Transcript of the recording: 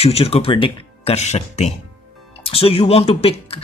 Future को predict कर सकते हैं। So you want to pick.